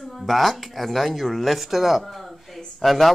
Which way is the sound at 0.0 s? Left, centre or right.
Centre.